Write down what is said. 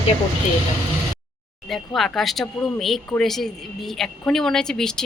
এটা করতে এলাম। দেখো আকাশটা পুরো মেঘ করে এসে এক্ষুনি মনে হচ্ছে বৃষ্টি।